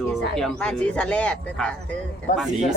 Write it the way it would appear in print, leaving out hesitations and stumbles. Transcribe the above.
อยู่ที่อำเภอ บ้านศรีสะแลดเด้อค่ะเด้อจ้ะ บ้าน ศรี